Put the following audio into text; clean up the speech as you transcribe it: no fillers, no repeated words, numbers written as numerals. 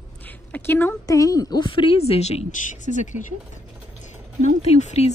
Aqui não tem o freezer, gente. Vocês acreditam? Não tem o freezer.